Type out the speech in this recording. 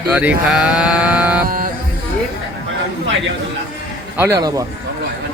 สวัสดีครับ เอาเรื่องเราบ่